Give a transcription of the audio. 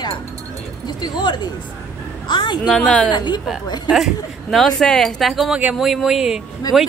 Yo estoy gordis. Ay, no, no, lipo, pues. No sé, estás como que muy, muy, muy.